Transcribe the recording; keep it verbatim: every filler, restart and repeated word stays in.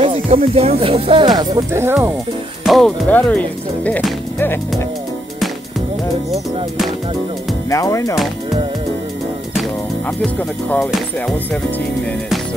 Is it coming down so fast? What the hell? Oh, the battery is dead. Okay, well, now you know. Now you know. Now I know. Yeah, yeah, yeah. So I'm just gonna call it. It's that was seventeen minutes.